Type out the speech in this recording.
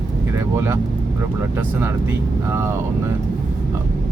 ഇതേപോലെ ഒരു blood test നടത്തി ഒന്ന്.